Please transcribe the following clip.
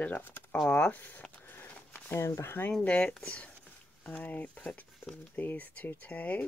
It off, and behind it I put these two tags.